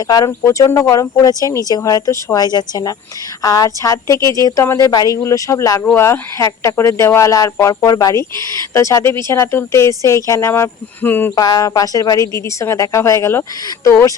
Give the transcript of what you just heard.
কারণ প্রচণ্ড গরম পড়েছে, নিচে ঘরে তো শোয়াই যাচ্ছে না। আর ছাদ থেকে যেহেতু আমাদের বাড়িগুলো সব লাগোয়া, একটা করে দেওয়াল আর পরপর বাড়ি, তো ছাদে বিছানা তুলতে এসে এখানে আমার পাশের বাড়ির দিদির সঙ্গে দেখা হয়ে গেল। তো ওর